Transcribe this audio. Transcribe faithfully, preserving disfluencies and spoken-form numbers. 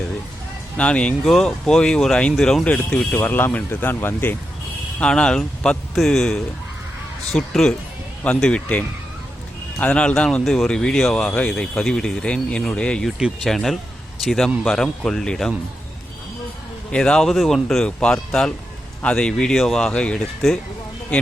நான் எங்கோ போய் ஒரு ஐந்து ரவுண்டு எடுத்துவிட்டு வரலாம் என்று தான் வந்தேன். ஆனால் பத்து சுற்று வந்துவிட்டேன். அதனால் தான் வந்து ஒரு வீடியோவாக இதை பதிவிடுகிறேன். என்னுடைய யூடியூப் சேனல் சிதம்பரம் கொள்ளிடம். ஏதாவது ஒன்று பார்த்தால் அதை வீடியோவாக எடுத்து.